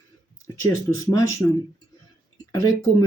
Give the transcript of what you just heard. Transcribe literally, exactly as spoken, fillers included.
Чесно, смачно. Рекомендую.